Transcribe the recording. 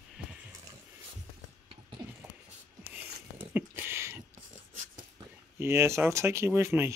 Yes, I'll take you with me.